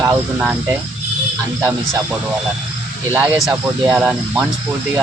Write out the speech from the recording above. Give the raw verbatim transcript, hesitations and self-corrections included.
సాగుతున్నా అంటే అంతా మీ సపోర్ట్ వల్ల. ఇలాగే సపోర్ట్ చేయాలని మనస్ఫూర్తిగా.